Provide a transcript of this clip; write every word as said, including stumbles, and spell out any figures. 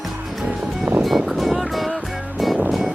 걸어갑니다.